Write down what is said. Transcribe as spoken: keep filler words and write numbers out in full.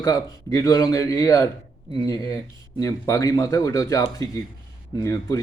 গেরুয়া রঙের এ আর পাগড়ি মাথায়, ওটা হচ্ছে আফ্রিকির।